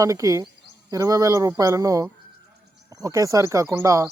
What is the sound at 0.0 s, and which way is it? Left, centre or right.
Speech, right.